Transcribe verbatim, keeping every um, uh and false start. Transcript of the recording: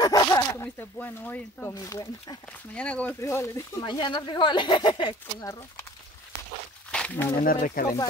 Comiste bueno hoy entonces. Comí bueno. Mañana come frijoles. Mañana frijoles con arroz. Mañana recalentado.